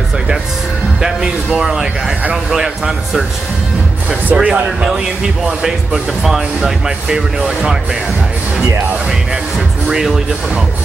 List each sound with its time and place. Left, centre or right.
1.6 s speech: centre
4.4 s speech: right
5.0 s speech: centre
9.8 s speech: centre